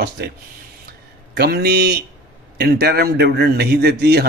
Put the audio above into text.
वास्ते। Company interim dividend नहीं देती।